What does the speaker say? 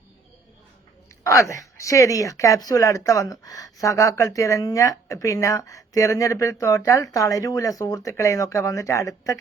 അതെ ശരിയാ, ക്യാപ്സ്യൂൾ അടുത്ത വന്നു. സഖാക്കൾ പിന്നെ തിരഞ്ഞെടുപ്പിൽ തോറ്റാൽ തളരൂല സുഹൃത്തുക്കളെ എന്നൊക്കെ വന്നിട്ട് അടുത്ത.